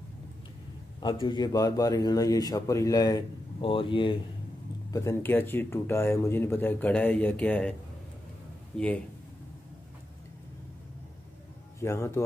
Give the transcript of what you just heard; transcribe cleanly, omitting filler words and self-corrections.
अब जो ये बार बार हिलना, ये शॉपर हिला है और ये पता नहीं क्या चीज़ टूटा है, मुझे नहीं पता है घड़ा है या क्या है ये। यहाँ तो।